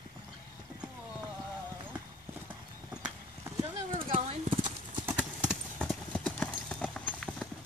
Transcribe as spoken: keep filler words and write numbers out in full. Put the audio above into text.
Whoa. You don't know where we're going.